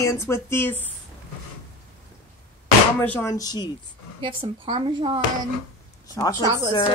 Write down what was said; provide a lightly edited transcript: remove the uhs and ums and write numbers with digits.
With this Parmesan cheese. We have some Parmesan, chocolate syrup.